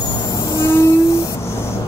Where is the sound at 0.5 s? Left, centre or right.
Left.